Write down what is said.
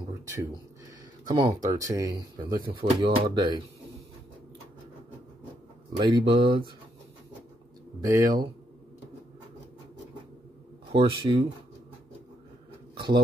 Number 2. Come on, 13. Been looking for you all day. Ladybug, Belle, Horseshoe, Chloe.